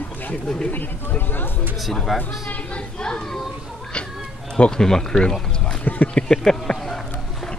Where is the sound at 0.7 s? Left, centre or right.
Left.